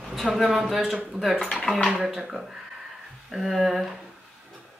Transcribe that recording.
Ciągle mam to jeszcze w pudełku, nie wiem dlaczego.